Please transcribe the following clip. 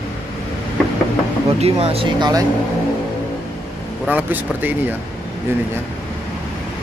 Bodi masih kaleng, kurang lebih seperti ini ya unitnya.